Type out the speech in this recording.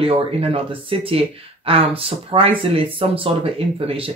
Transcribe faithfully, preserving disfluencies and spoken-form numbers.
Or in another city. Um, surprisingly, some sort of information.